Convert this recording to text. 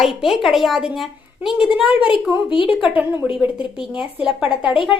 வாய்ப்பே கிடையாதுங்க. நீங்க இது நாள் வரைக்கும் வீடு கட்டணும்னு முடிவெடுத்திருப்பீங்க. சில பல தடைகள்.